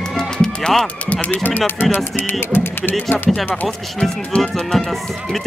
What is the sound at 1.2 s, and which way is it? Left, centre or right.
Speech, left.